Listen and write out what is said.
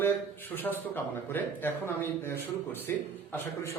সুস্বাস্থ্য কামনা করে এখন আমি শুরু করছি। আশা করি।